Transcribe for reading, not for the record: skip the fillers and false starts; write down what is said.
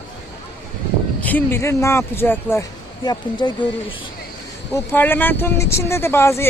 Kim bilir ne yapacaklar. Yapınca görürüz. Bu parlamentonun içinde de bazı